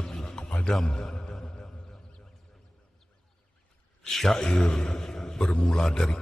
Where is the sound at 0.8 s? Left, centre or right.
Left.